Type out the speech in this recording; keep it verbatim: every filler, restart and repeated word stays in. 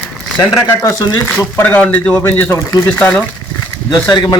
Centre cut వస్తుంది, super గా ఉంది. ఓపెన్ చేసి ఒకటి చూపిస్తాను. ఇది వచ్చేసరికి మనకి.